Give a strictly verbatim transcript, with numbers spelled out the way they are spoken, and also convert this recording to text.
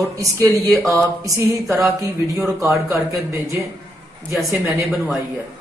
और इसके लिए आप इसी ही तरह की वीडियो रिकॉर्ड करके भेजें जैसे मैंने बनवाई है।